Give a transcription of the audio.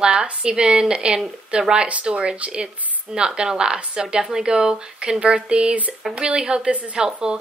last. Even in the right storage, it's not gonna last. So definitely go convert these. I really hope this is helpful.